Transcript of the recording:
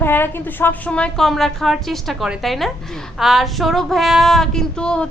ভাইয়ারা কিন্তু সব সময় কম রাখার চেষ্টা করে, তাই না? আর সৌরভ ভাইয়া কিন্তু।